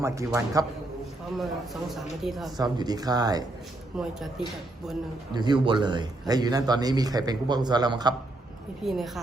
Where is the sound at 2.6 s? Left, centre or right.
Centre.